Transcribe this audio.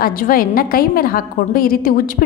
ಅಜ್ವೈನ್ನ ಕೈ ಮೇಲೆ ಹಾಕ್ಕೊಂಡು ಈ ರೀತಿ ಉಜ್ಜಿಬಿಟ್ಟು.